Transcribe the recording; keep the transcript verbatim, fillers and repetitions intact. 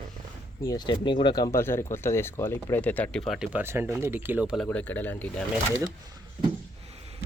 ఈ స్టెప్ని కూడా కంపల్సరీ కొత్తది వేసుకోవాలి. ఇప్పుడైతే thirty forty percent ఉంది. డిక్కీ లోపల కూడా ఇక్కడ ఎలాంటి డ్యామేజ్ లేదు.